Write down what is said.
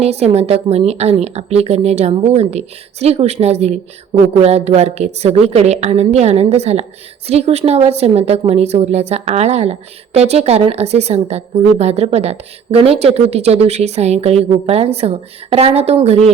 स्यमंतक मणी आणि आपली कन्या जांबुवंती श्रीकृष्णास दिली. गोकुळात, द्वारकेत सगळीकडे आनंदी आनंद झाला. श्रीकृष्णावर स्यमंतक मणी चोरल्याचा आळ आला. त्याचे कारण असे सांगतात, पूर्वी भाद्रपदात गणेश चतुर्थीच्या दिवशी सायंकाळी गोपाळांसह रानातून घरी.